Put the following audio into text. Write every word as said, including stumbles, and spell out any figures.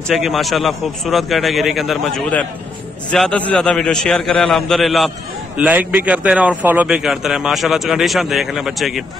बच्चे की माशाल्लाह खूबसूरत कैटेगरी के अंदर मौजूद है। ज्यादा से ज्यादा वीडियो शेयर करें, अल्हम्दुलिल्लाह लाइक भी करते रहें और फॉलो भी करते रहें। माशाल्लाह कंडीशन देख लें बच्चे की।